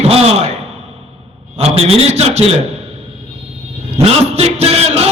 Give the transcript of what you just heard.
হয়। আপনি মিনিস্টার ছিলেন, নাস্তিক থেকে।